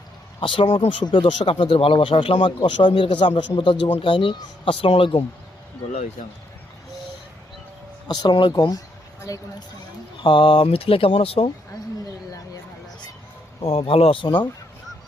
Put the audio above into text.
আসসালামু আলাইকুম সুপ্রিয় দর্শক, আপনাদের ভালোবাসা আসলাম এক অসহায় মেয়ের কাছে, আমরা শুনবো তার জীবন কাহিনী। আসসালামু আলাইকুম। বলা হয়েছে আমার। আসসালামু আলাইকুম। ওয়ালাইকুম আসসালাম। মিথিলা, কেমন আছো? আলহামদুলিল্লাহ ভাইয়া, ভালো আছি। ও, ভালো আছো না?